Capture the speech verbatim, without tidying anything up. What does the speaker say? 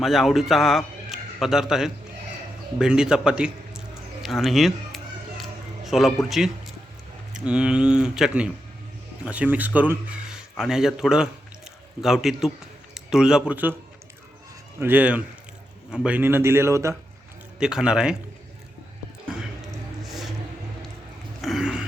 माझ्या आवडीचा हा पदार्थ आहे भेंडी चपाती आणि ही सोलापूरची अं, चटणी अशी मिक्स करून आणि ह्याच्यात थोडं गावठी तूप तुळजापूरचं म्हणजे बहिणीनं दिलेलं होतं ते खाणार आहे.